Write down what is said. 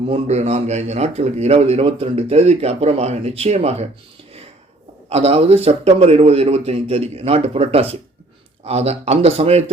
3, 4, 5 நாட்களுக்கு 20, 22 தேதிக்கு அப்புறமாக நிச்சயமாக, அதாவது செப்டம்பர் 20, 25 தேதிக்கு நாட்டு புரட்டாசி, அந்த சமயத்தில்.